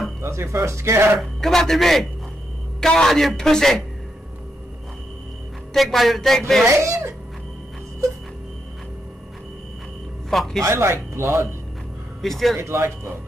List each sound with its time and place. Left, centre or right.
0.2 s speech: right
1.4 s a man's voice: centre
5.7 s a man's voice: centre
6.8 s speech: right
10.3 s a man's voice: centre
10.6 s speech: right
12.2 s a man's voice: centre
12.5 s speech: right